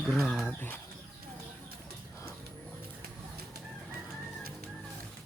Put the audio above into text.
Grabe.